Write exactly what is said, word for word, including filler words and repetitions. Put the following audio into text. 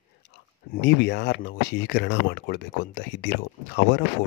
ನೀವು ಯಾರನ್ನ ವಶೀಕರಣ ಮಾಡ್ಕೊಳ್ಬೇಕು ಅಂತ ಇದ್ದೀರೋ ಅವರ ಫೋಟೋ.